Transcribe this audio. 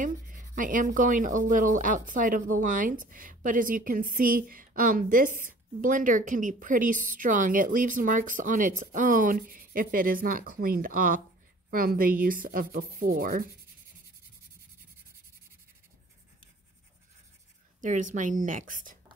I am going a little outside of the lines, but as you can see, this blender can be pretty strong. It leaves marks on its own if it is not cleaned off from the use of before. There's my next.